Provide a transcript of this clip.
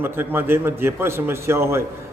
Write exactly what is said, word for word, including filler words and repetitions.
મથકમાં જઈને જે પણ સમસ્યાઓ હોય.